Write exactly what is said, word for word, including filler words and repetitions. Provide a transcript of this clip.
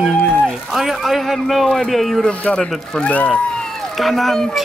Me? I, I had no idea you would have gotten it from there. Kanan.